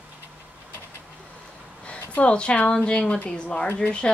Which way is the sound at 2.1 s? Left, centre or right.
Left.